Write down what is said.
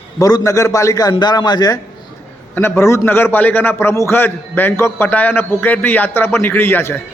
ભરૂચ નગરપાલિકા અંધારામાં છે અને ભરૂચ નગરપાલિકાના પ્રમુખ જ બેંકોક, પટાયા અને પુકેટની યાત્રા પર નીકળી ગયા છે.